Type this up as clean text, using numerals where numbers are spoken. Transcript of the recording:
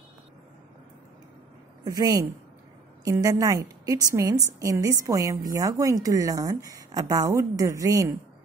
Rain in the night. It means in this poem we are going to learn about the rain.